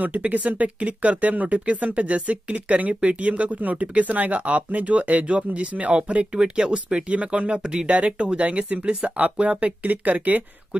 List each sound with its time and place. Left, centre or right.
0.0 s speech: right